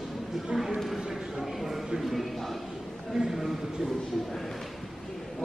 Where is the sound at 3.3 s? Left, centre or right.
Centre.